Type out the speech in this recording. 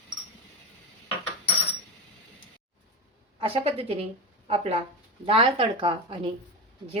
अशा पद्धतीने आपला डाळ तडका आणि.